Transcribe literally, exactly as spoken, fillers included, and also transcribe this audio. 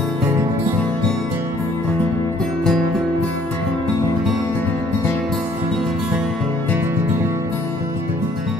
(no speech)